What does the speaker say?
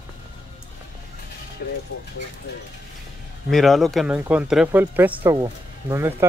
Mira, lo que no encontré fue el pesto, bo. ¿Dónde está?